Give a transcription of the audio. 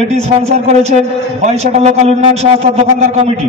এটি স্পন্সর করেছেন বাইশাটা লোকাল উন্নয়ন সংস্থার দোকানদার কমিটি।